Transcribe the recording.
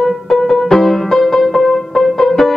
(no speech)